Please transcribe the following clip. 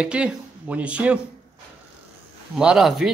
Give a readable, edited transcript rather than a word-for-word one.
Aqui, bonitinho. Maravilha.